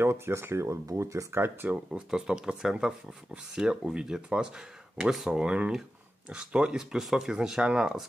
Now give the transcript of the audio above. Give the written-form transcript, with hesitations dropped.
Вот если вот будут искать, то 100% все увидят вас. Высовываем их. Что из плюсов изначально?